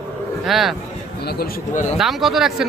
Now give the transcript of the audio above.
হ্যাঁ, দাম কত রাখছেন?